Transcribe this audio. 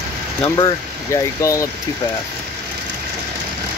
Number? Yeah, you're going a little bit too fast.